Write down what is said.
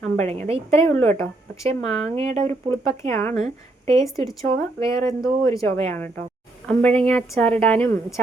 അമ്പഴങ്ങ അത് ഇത്രയേ ഉള്ളൂ കേട്ടോ. പക്ഷേ മാങ്ങയുടെ ഒരു പുളിപ്പൊക്കെയാണ്, ടേസ്റ്റ് ഒരു ചൊവ വേറെ എന്തോ ഒരു ചൊവയാണ് കേട്ടോ. അമ്പഴങ്ങ അച്ചാറിടാനും.